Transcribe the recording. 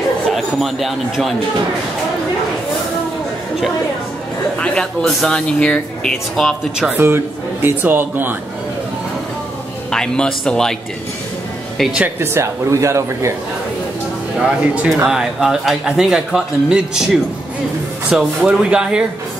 Gotta come on down and join me. Check. I got the lasagna here. It's off the chart. Food, it's all gone. I must have liked it. Hey, check this out. What do we got over here? Ahi tuna. All right, I think I caught the mid-chew. So what do we got here?